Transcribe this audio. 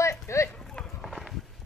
Good.